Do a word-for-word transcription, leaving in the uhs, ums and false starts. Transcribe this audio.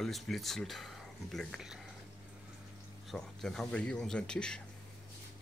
Alles blitzelt und blinkelt. So, dann haben wir hier unseren Tisch.